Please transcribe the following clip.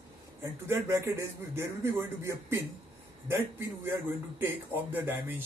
And to that bracket there will be going to be a pin. That pin we are going to take of the dimension.